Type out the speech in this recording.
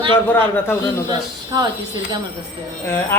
তারপর আর ব্যথা উঠে না। 3 মাস খাওয়াইতেছে আমার কাছ থেকে।